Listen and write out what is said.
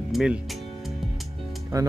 Mill. Ano?